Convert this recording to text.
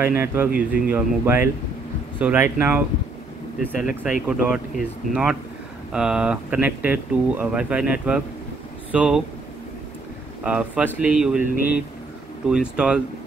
Network using your mobile. So right now this Alexa Echo Dot is not connected to a Wi-Fi network. So firstly you will need to install